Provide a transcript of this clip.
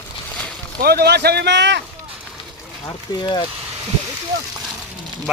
કોઈ દવા છવીમાં? આરતી.